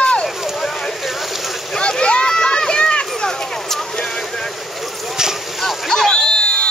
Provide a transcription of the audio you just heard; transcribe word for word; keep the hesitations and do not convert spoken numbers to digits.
Go, Derek! Go, Derek!